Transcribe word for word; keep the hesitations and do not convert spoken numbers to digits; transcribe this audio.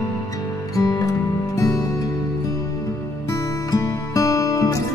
(no speech)